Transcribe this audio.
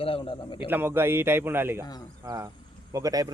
ఉండాలి. ఇట్లా మొగ్గ ఈ టైప్ ఉండాలి ఇక. మొగ్గ టైప్.